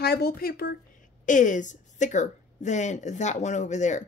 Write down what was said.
Pibow paper is thicker than that one over there.